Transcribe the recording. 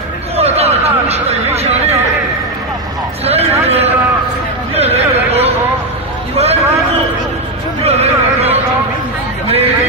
扩大城市的影响力，参与者越来越多，关注度越来越高，美丽。